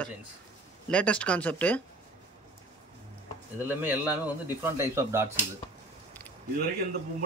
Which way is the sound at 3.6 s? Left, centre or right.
Centre.